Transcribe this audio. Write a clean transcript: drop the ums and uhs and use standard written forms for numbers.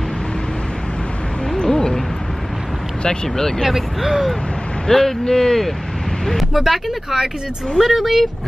Ooh, it's actually really good. Here we go. Sydney! We're back in the car because it's literally